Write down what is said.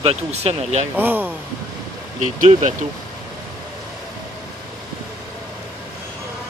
Bateau aussi en arrière. Oh! Les deux bateaux.